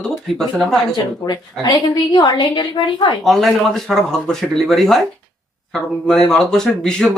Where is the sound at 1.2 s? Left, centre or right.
Left.